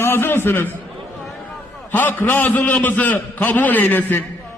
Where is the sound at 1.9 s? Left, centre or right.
Left.